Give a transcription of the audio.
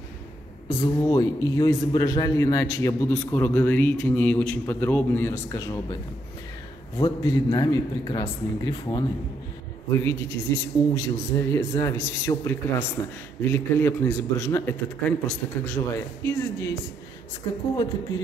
Злой, ее изображали иначе, я буду скоро говорить о ней очень подробно и расскажу об этом. Вот перед нами прекрасные грифоны. Вы видите, здесь узел, завязь, все прекрасно, великолепно изображена. Эта ткань просто как живая. И здесь с какого-то